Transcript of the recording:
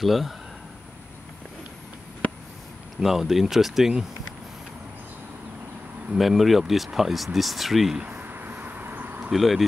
Now, the interesting memory of this park is this tree. You look at this.